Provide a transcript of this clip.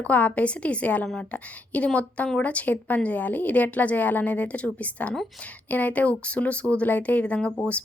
ఆపేసి తీసేయాలన్నమాట. ఇది మొత్తం కూడా చేతి పని చేయాలి. ఇది ఎట్లా చేయాలనేది అయితే చూపిస్తాను. నేనైతే ఉక్సులు సూదులు అయితే ఈ విధంగా పోసి.